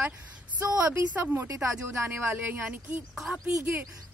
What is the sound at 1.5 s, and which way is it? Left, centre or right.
Speech, right.